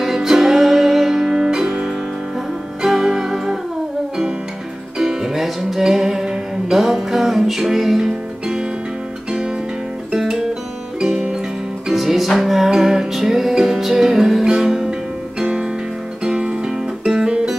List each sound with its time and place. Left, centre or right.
0.0 s music: centre
4.9 s music: centre
10.1 s music: centre
11.9 s music: centre; by 17.1 s right